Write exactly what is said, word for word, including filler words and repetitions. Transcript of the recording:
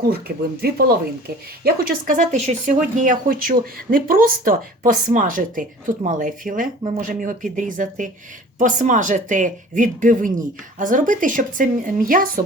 Курки будемо, дві половинки. Я хочу сказати, що сьогодні я хочу не просто посмажити, тут мале філе, ми можемо його підрізати, посмажити відбивні, а зробити, щоб це м'ясо.